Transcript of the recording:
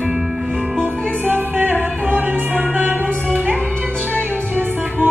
O riso afeador em sândalos solentes cheios de sabor.